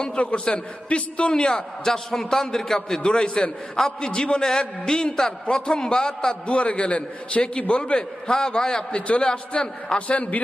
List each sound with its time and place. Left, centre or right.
0.0 s a man's voice: left
1.3 s a man's voice: centre
3.0 s a man's voice: centre
6.5 s a man's voice: left
8.3 s a man's voice: centre
8.9 s a man's voice: left